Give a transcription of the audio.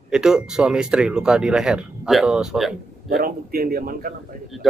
Itu suami istri luka di leher atau suami? Barang bukti yang diamankan apa aja?